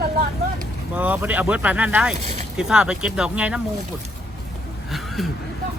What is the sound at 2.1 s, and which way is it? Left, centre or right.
Boat, right.